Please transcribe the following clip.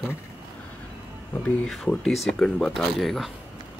अभी 40 सेकंड बाद आ जाएगा।